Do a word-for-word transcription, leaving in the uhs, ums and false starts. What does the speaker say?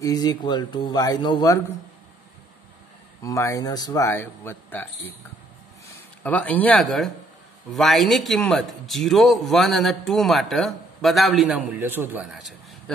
Is equal to વાયનો વર્ગ minus Y વત્તા એક. હવે અહીંયા આગળ વાયની કિંમત જીરો, વન અને ટુ માટે પદાવલીના મૂલ્ય શોધવાના છે.